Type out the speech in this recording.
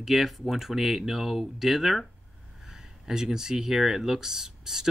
GIF 128 no dither. As you can see here, it looks still